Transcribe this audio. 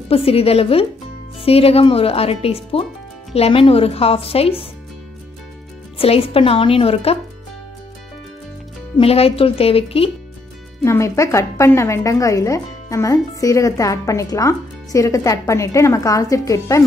உப்பு சிறிதளவு, சீரகம் ஒரு அரை டீஸ்பூன், லெமன் ஒரு half size, slice பண்ண ஆனியன் ஒரு கப், மிளகாய்த்தூள் தேவைக்கு. நம்ம இப்போ கட் பண்ண வெண்டங்காயில் நம்ம சீரகத்தை ஆட் பண்ணிக்கலாம். சீரகத்தை ஆட் பண்ணிவிட்டு நம்ம காரத்திற்கேற்ப.